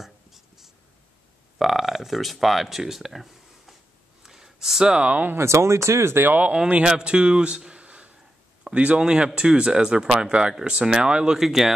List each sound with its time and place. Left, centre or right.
0.0 s writing: centre
1.6 s speech: centre
4.2 s a sound: centre
5.3 s speech: right
6.2 s speech: right
6.8 s a man's voice: centre